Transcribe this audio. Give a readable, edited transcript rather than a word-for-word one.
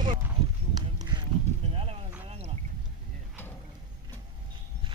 இந்த வேலை வாங்குறதுல.